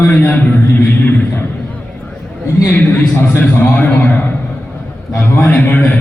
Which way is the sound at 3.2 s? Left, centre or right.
Left.